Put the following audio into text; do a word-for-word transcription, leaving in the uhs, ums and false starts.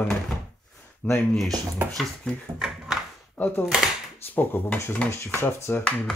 Najmniejszy z nich wszystkich. Ale to spoko, bo mi się zmieści w szafce. Nie będzie.